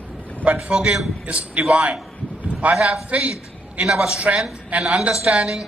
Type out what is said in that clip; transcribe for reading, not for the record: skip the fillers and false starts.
But forgive is divine. I have faith in our strength and understanding.